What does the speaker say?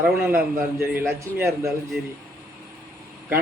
சரவணனாக இருந்தாலும் சரி, லட்சுமியாக இருந்தாலும் சரி.